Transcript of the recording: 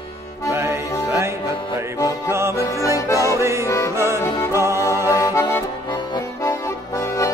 They say that they will come and drink old England dry.